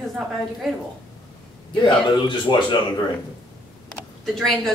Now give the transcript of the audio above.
It's not biodegradable. Yeah, but it'll just wash down the drain. The drain goes.